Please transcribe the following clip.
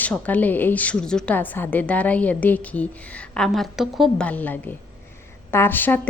সকালে এই সূর্যটা ছাদে দাঁড়াইয়া দেখি, আমার তো খুব ভাল লাগে। তার সাথে।